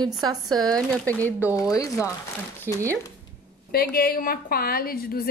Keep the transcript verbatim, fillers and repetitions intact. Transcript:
De Sasami, eu peguei dois, ó, aqui. Peguei uma Qualy de duzentos.